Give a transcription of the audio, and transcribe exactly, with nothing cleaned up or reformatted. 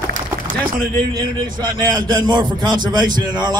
Just want to do, introduce right now has done more for conservation in our life.